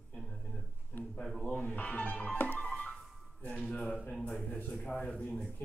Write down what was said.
In the Babylonian kingdom, and like Hezekiah being the king.